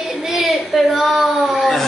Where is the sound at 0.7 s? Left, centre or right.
Centre.